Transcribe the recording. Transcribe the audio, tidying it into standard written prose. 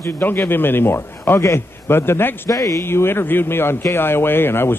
Don't give him any more. Okay, but the next day you interviewed me on KIOA, and I was